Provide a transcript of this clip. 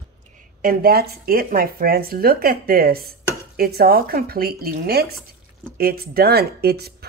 And that's it, my friends. Look at this. It's all completely mixed. It's done. It's